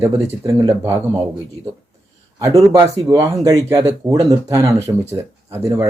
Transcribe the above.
നിരവധി ചിത്രങ്ങളുടെ ഭാഗമാവുകയും ചെയ്തു. അടൂർ ഭാസി വിവാഹം കഴിക്കാതെ കൂടെ നിർത്താനാണ് ശ്രമിച്ചത്. അതിന്.